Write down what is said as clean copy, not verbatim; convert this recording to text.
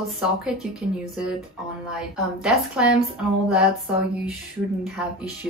Socket, you can use it on like desk lamps and all that, so you shouldn't have issues.